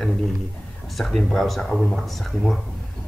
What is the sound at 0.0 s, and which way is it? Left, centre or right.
A man's voice, centre.